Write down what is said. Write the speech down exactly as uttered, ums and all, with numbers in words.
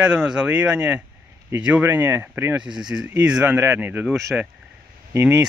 Redovno zalivanje i đubrenje, prinosi su izvanredni, doduše i nisam.